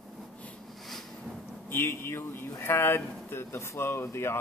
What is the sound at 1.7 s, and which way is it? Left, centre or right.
Speech, left.